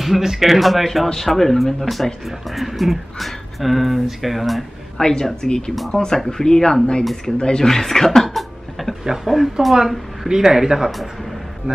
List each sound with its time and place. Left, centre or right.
0.0 s speech: centre
4.9 s speech: centre
5.7 s speech: centre
5.9 s speech: centre
8.3 s cough: centre
9.0 s speech: centre
9.3 s speech: centre
9.8 s speech: centre